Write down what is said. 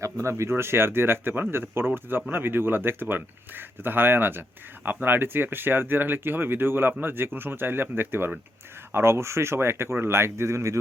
আপনারা ভিডিওটা শেয়ার দিয়ে রাখতে পারেন, যাতে পরবর্তীতে আপনারা ভিডিওগুলো দেখতে পারেন, যাতে হারায় না যায়। আপনার আইডি থেকে একটা শেয়ার দিয়ে রাখলে কী হবে, ভিডিওগুলো আপনার যে কোনো সময় চাইলে আপনি দেখতে পারবেন। আর অবশ্যই সবাই একটা করে লাইক দিয়ে দেবেন ভিডিও।